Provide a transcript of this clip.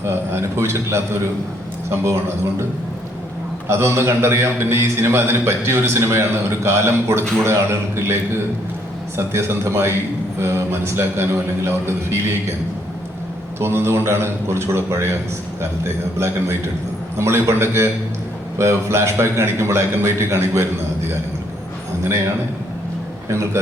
അനുഭവിച്ചിട്ടില്ലാത്തൊരു സംഭവമാണ്. അതുകൊണ്ട് അതൊന്ന് കണ്ടറിയാം. പിന്നെ ഈ സിനിമ അതിന് പറ്റിയൊരു സിനിമയാണ്. ഒരു കാലം കുറച്ചുകൂടെ ആളുകൾക്കിലേക്ക് സത്യസന്ധമായി മനസ്സിലാക്കാനോ അല്ലെങ്കിൽ അവർക്കത് ഫീൽ ചെയ്യിക്കാനോ തോന്നുന്നത് കൊണ്ടാണ് കുറച്ചുകൂടെ പഴയ കാലത്തെ black and white എടുത്തത്. നമ്മൾ ഈ പണ്ടൊക്കെ ഫ്ലാഷ് ബാക്ക് കാണിക്കും, black and white കാണിക്കുമായിരുന്നു ആദ്യകാലങ്ങളിൽ. അങ്ങനെയാണ് ഞങ്ങൾക്ക്.